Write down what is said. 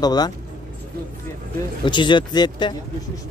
Bilan 337.